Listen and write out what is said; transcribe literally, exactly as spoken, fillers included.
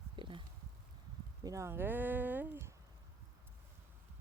พี่น้องเอ้ย